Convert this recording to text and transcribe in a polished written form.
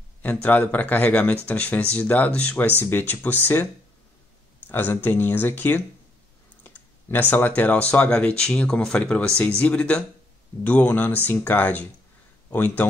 Entrada para carregamento e transferência de dados, USB tipo C. As anteninhas aqui. Nessa lateral só a gavetinha, como eu falei para vocês, híbrida, Dual Nano SIM Card ou então